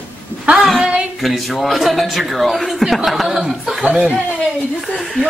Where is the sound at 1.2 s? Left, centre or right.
Centre.